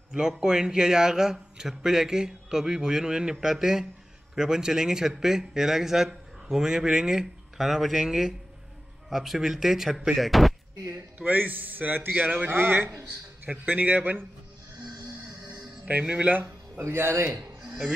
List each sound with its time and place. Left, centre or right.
0.3 s speech: centre
11.1 s a man's voice: right
15.8 s speech: centre
16.3 s a man's voice: right
17.6 s a sound: centre